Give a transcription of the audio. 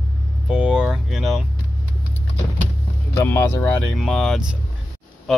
For, you know, the Maserati mods.